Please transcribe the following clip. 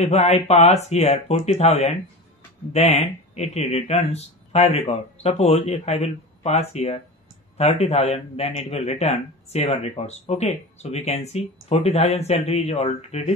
If I pass here 40,000, then it returns 5 records. Suppose if I will pass here 30,000, then it will return 7 records. Okay, so we can see 40,000 salary is already.